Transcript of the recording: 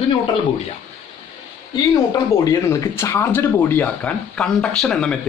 ഇത് ന്യൂട്രൽ ബോഡിയാണ്. ഈ ന്യൂട്രൽ ബോഡിയെ നിങ്ങൾക്ക് ചാർജ്ഡ് ബോഡിയാക്കാൻ കണ്ടക്ഷൻ എന്ന മെത്തേഡ്.